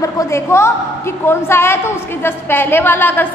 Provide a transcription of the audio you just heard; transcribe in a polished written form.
को देखो कि कौन सा है, तो उसके जस्ट पहले वाला अगर।